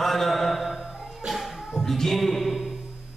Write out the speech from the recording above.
Obligim.